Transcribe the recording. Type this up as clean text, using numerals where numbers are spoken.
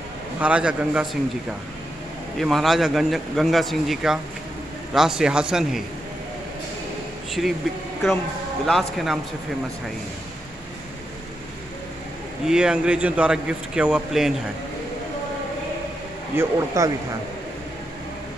महाराजा गंगा सिंह जी का, ये महाराजा गंगा सिंह जी का राज सिंहासन है। श्री विक्रम विलास के नाम से फेमस है ये। अंग्रेजों द्वारा गिफ्ट किया हुआ प्लेन है। ये उड़ता भी था।